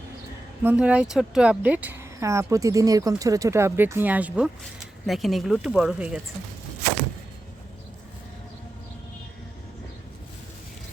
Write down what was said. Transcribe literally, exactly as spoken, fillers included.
বন্ধুরা, এই ছোট্ট আপডেট, প্রতিদিন এরকম ছোট ছোট আপডেট নিয়ে আসবো। দেখেন এগুলো একটু বড় হয়ে গেছে।